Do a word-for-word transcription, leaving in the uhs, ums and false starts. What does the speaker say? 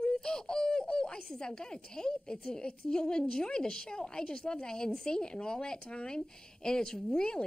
Oh, oh, I says, I've got a tape. It's, it's you'll enjoy the show. I just loved it. I hadn't seen it in all that time, and it's really.